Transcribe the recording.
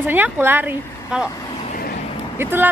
Biasanya aku lari. Kalau itulah.